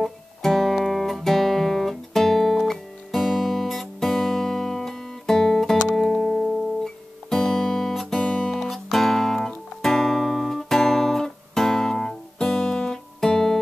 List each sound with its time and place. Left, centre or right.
0.0 s music: centre
7.9 s guitar: centre
8.2 s guitar: centre
8.5 s music: centre
9.8 s guitar: centre